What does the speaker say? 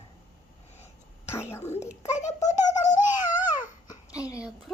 다 연비까지 묻어난 거야. 다이로 옆으로.